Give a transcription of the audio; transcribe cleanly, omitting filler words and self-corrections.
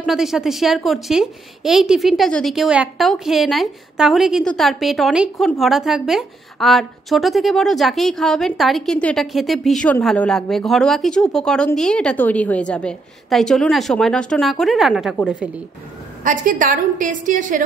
আপনাদের সাথে শেয়ার করছি। এই টিফিনটা যদি কেউ একটাও খেয়ে নেয় তাহলে কিন্তু তার পেট অনেকক্ষণ ভরা থাকবে, আর ছোট থেকে বড় যাকেই খাওয়াবেন তারই কিন্তু এটা খেতে ভীষণ ভালো লাগবে। ঘরোয়া কিছু উপকরণ দিয়ে এটা তৈরি হয়ে যাবে। তাই চলুন আর সময় নষ্ট না করে রান্নাটা করে ফেলি। আজকে দারুণ টেস্টি আর।